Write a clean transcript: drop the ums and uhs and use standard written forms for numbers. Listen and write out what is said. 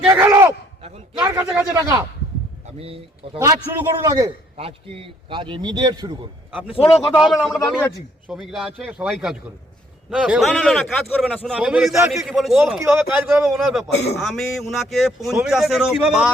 কে গেল? কার কাছে গেছে টাকা? আমি কথা কাজ শুরু করুন আগে। কাজ কি, কাজ ইমিডিয়েট শুরু করুন। আপনি কোনো কথা হবে না, আমরা দাঁড়িয়ে আছি। শ্রমিকরা আছে, সবাই কাজ করুন। না না না না, কাজ করবে না। শোনো, আমি বলেছি, আমি কি বলেছি শোনো। ও কিভাবে কাজ করাবে ওনার ব্যাপার। আমি উনাকে 50-এরও কিভাবে?